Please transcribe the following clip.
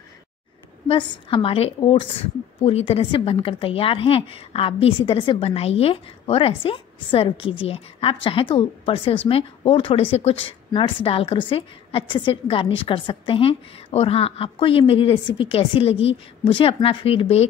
बस हमारे ओट्स पूरी तरह से बनकर तैयार हैं। आप भी इसी तरह से बनाइए और ऐसे सर्व कीजिए। आप चाहें तो ऊपर से उसमें और थोड़े से कुछ नट्स डालकर उसे अच्छे से गार्निश कर सकते हैं। और हाँ, आपको ये मेरी रेसिपी कैसी लगी मुझे अपना फीडबैक।